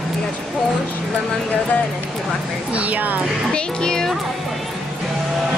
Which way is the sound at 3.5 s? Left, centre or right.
Centre.